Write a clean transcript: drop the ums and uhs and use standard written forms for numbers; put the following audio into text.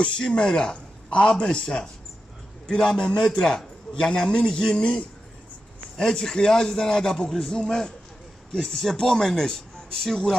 Σήμερα άμεσα πήραμε μέτρα για να μην γίνει, έτσι χρειάζεται να ανταποκριθούμε και στις επόμενες σίγουρα.